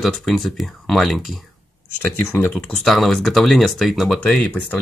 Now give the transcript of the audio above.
Этот, в принципе, маленький. Штатив у меня тут кустарного изготовления, стоит на батарее, представляет.